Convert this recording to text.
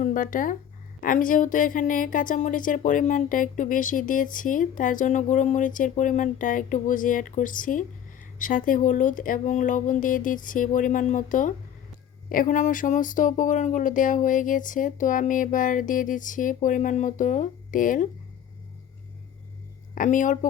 বাটা। আমি যেহেতু এখানে কাঁচামরিচের পরিমাণটা একটু বেশি দিয়েছি, তার জন্য গুঁড়ো মরিচের পরিমাণটা একটু বুঝিয়ে অ্যাড করছি। সাথে হলুদ এবং লবণ দিয়ে দিচ্ছি পরিমাণ মতো। এখন আমার সমস্ত উপকরণগুলো দেওয়া হয়ে গেছে, তো আমি এবার দিয়ে দিচ্ছি পরিমাণ মতো তেল। আমি অল্প